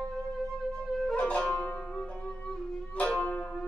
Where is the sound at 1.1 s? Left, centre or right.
Centre.